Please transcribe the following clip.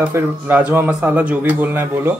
या फिर राजमा मसाला, जो भी बोलना है बोलो।